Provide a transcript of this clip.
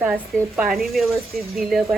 असते, पाणी व्यवस्थित दिलं.